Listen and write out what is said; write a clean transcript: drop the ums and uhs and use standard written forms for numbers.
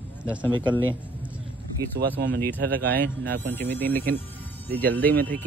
दर्शन भी कर लिए, क्योंकि सुबह सुबह मजीठा तक आए नाग पंचमी दिन, लेकिन जल्दी में थे कि।